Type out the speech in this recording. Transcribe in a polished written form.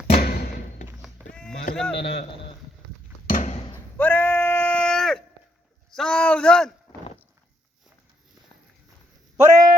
मानवंदना. परेड सावधान. परेड.